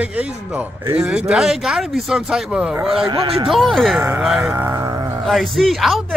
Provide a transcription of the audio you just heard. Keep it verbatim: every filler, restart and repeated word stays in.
Asian doll. That Asian doll? ain't gotta be some type of, like, what we doing here? Like, like she out there.